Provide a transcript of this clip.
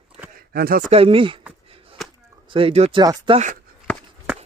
And subscribe me. So এইটি হচ্ছে রাস্তা।